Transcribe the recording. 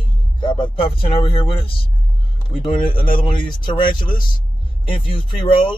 Got Brother Pufferton over here with us. We doing another one of these tarantulas, infused pre-rolls.